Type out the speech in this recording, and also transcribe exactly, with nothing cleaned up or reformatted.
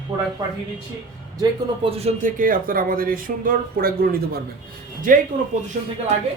Product পাঠিয়ে দিচ্ছি। যে কোনো পজিশন থেকে আপনারা আমাদের এই সুন্দর প্রোডাক্টগুলো নিতে পারবেন, যে কোনো পজিশন থেকে লাগে।